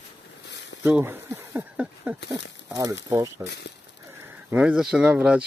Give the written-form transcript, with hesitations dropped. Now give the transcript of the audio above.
Tu. Ale poszedł. No i zaczyna brać.